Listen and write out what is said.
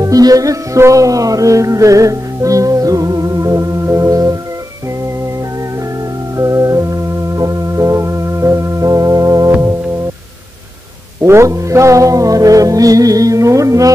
E soarele Iisus. O țară minunată.